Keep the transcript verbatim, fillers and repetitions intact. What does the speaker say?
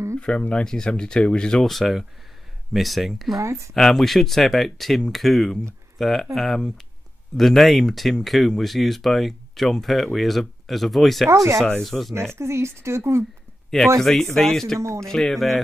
From nineteen seventy-two, which is also missing. Right. Um, we should say about Tim Coombe that um, the name Tim Coombe was used by Jon Pertwee as a as a voice Oh, yes. yes, exercise, wasn't it? Because he used to do a group voice Yeah, because they, they used to exercise in the morning. clear their